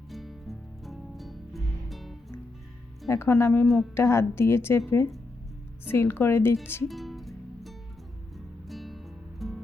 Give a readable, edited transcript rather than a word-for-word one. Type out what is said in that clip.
এখন আমি মুখটা হাত দিয়ে চেপে সিল করে দিচ্ছি।